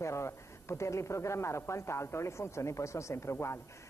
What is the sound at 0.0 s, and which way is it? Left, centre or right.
A woman's voice, left.